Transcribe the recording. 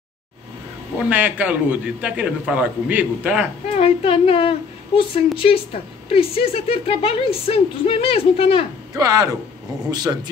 Boneca Ludi, tá querendo falar comigo, tá? Ai, Tannat, o santista precisa ter trabalho em Santos, não é mesmo, Tannat? Claro, o santista.